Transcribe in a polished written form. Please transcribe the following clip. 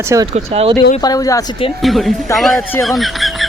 আছে, ওয়েট করছে। আর ওদিকে ওই পারে ওই যে আছে ট্রেন। তা আমরা যাচ্ছি এখন।